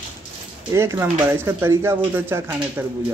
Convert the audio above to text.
एक नंबर है। इसका तरीका बहुत अच्छा खाने तरबूजा।